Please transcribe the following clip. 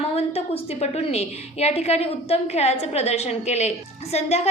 नामवंत कुस्तीपटूंनी या ठिकाणी उत्तम खेळाचे प्रदर्शन केले. संध्याकाळी.